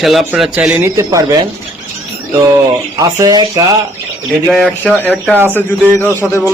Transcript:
আপনারা চাইলে নিতে পারবেন। তো আছে একা, এটা একটা আছে, যদি এটার সাথে।